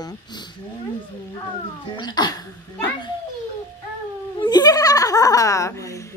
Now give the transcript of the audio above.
Yeah.